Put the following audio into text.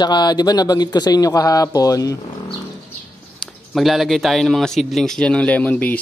Tsaka, di ba nabanggit ko sa inyo kahapon, maglalagay tayo ng mga seedlings dyan ng lemon basil.